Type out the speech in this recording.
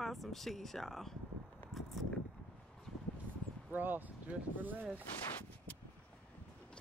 Find some sheets, y'all. Ross, dress for less.